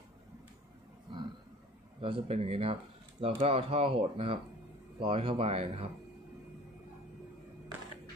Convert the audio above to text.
เราจะเป็นอย่างนี้นะครับ เราก็เอาท่อหดนะครับ ร้อยเข้าไปนะครับ